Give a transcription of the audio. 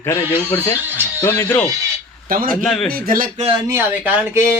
ઘરે જવું પડશે. તો મિત્રો, તમને ગીતની ઝલક નહીં આવે કારણ કે.